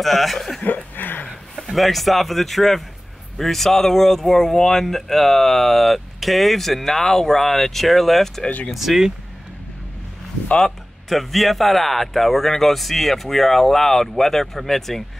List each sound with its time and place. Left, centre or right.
0.0 s speech: centre
0.7 s a sound: left
1.7 s speech: centre
8.5 s speech: left
8.7 s speech: centre
10.6 s speech: centre